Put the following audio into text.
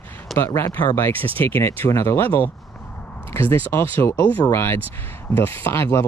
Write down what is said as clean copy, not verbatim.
But RadPower Bikes has taken it to another level, because this also overrides the 5 level